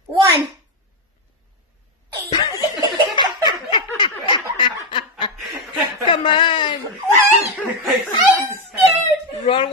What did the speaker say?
1. Come on. I'm scared. Roll.